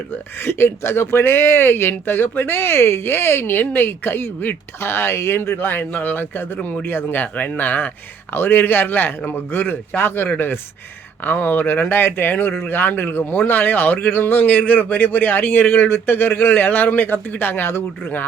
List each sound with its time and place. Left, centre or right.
0.4 s speech: left